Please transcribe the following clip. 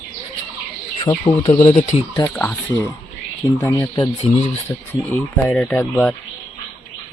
সব কবুতরগুলো তো ঠিকঠাক আছে, কিন্তু আমি একটা জিনিস বুঝতে পারছি, এই পায়রাটা একবার।